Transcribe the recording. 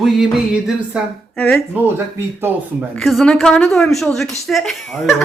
Bu yemeği yedirirsem ne olacak? Bir iddia olsun bence. Kızının karnı doymuş olacak işte. Hayır.